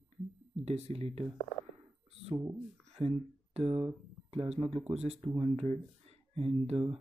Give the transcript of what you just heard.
deciliter. So when the plasma glucose is 200 and the